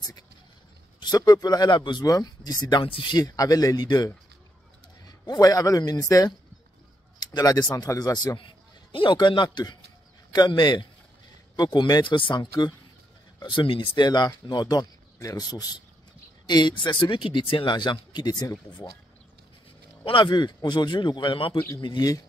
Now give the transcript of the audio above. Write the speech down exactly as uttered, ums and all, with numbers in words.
Ce peuple-là, elle a besoin de s'identifier avec les leaders. Vous voyez, avec le ministère de la décentralisation, il n'y a aucun acte qu'un maire peut commettre sans que ce ministère-là n'ordonne les ressources. Et c'est celui qui détient l'argent qui détient le pouvoir. On a vu, aujourd'hui, le gouvernement peut humilier.